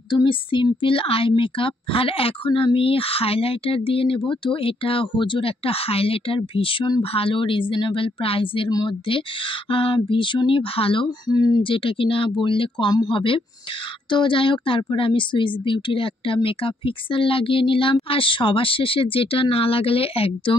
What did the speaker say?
একদমই simple eye makeup. আর এখন আমি হাইলাইটার দিয়ে নেব। তো এটা হোজোর একটা হাইলাইটার, ভীষণ ভালো, রিজনেবল প্রাইসের মধ্যে ভীষণই ভালো, যেটা কিনা বললে কম হবে। তো যাই হোক, তারপরে আমি সুইস বিউটির একটা মেকআপ ফিক্সার লাগিয়ে নিলাম। আর সবার শেষে যেটা না লাগালে একদম।